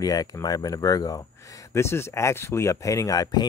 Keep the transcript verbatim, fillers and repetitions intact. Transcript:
It might have been a Virgo. This is actually a painting I painted.